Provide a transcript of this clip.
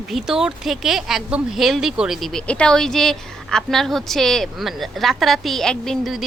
ভিতর থেকে একদম হেলদি করে দিবে। এটা ওই যে আপনার হচ্ছে মানে রাতারাতি একদিন দুই দিন।